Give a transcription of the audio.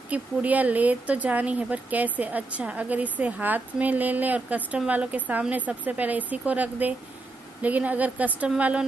की पुड़िया ले तो जानी है, पर कैसे? अच्छा, अगर इसे हाथ में ले ले और कस्टम वालों के सामने सबसे पहले इसी को रख दे, लेकिन अगर कस्टम वालों।